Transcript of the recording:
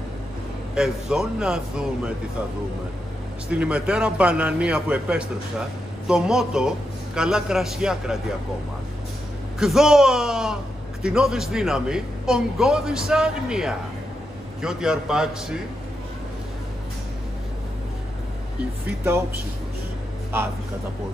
Εδώ να δούμε τι θα δούμε. Στην ημετέρα μπανανία που επέστρεψα, το μότο καλά κρασιά κρατεί ακόμα. Κδόα! Κτηνώδης δύναμη, ογκώδης άγνοια. Και ό,τι αρπάξει, η β' όψη τους, άδικα τα.